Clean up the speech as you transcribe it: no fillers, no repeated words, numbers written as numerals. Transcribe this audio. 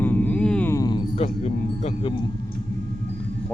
ก็หึมก็หึม